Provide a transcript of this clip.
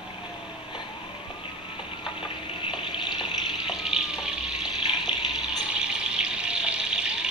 (no speech)